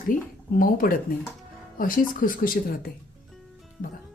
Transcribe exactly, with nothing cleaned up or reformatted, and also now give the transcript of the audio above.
मऊ पडत नाही, अशीच खुसखुशीत राहते. बघा.